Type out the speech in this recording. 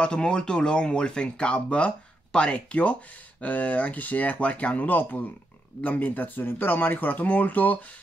Molto Lone Wolf and Cub, parecchio, anche se è qualche anno dopo l'ambientazione, però mi ha ricordato molto.